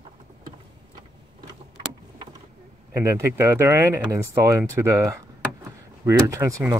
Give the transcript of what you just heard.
And then take the other end and install it into the rear turn signal